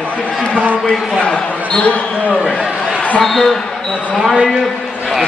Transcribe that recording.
60-pound weight class from North Berwick, Tucker Lazarius.